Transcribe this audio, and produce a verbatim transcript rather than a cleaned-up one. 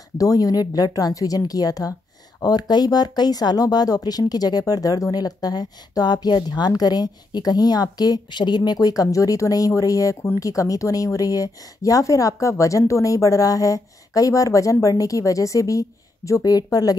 दो unit blood transfusion किया था। और कई बार कई सालों बाद ऑपरेशन की जगह पर दर्द होने लगता है, तो आप यह ध्यान करें कि कहीं आपके शरीर में कोई कमजोरी तो नहीं हो रही है, खून की कमी तो नहीं हो रही है, या फिर आपका वज़न तो नहीं बढ़ रहा है। कई बार वज़न बढ़ने की वजह से भी जो पेट पर लगे।